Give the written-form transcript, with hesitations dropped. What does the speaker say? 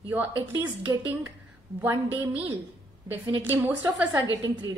You are at least getting 1 day meal. Definitely most of us are getting 3